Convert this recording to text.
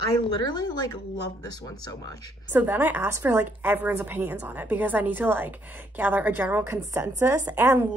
I literally like love this one so much. So then I asked for like everyone's opinions on it because I need to like gather a general consensus, and